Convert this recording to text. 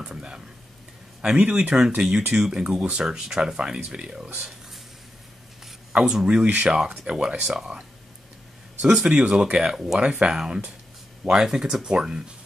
From them. I immediately turned to YouTube and Google search to try to find these videos. I was really shocked at what I saw. So this video is a look at what I found, why I think it's important,